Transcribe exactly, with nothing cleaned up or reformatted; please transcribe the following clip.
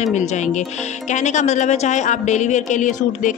मिल जाएंगे। कहने का मतलब है चाहे आप डेली वेयर के लिए सूट देख।